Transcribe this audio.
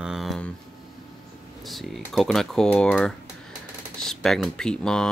Let's see, coconut coir, sphagnum peat moss.